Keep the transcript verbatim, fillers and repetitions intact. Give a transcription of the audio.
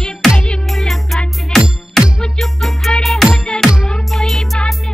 ये पहली मुलाकात है, चुप चुप खड़े हो जरूर कोई बात।